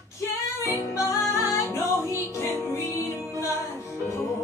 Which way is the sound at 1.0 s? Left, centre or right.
Left.